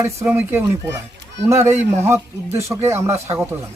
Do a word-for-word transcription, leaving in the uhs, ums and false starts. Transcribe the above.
পারিশ্রমিকে উনি পড়ায়। উনার এই মহৎ উদ্দেশ্যকে আমরা স্বাগত জানাই।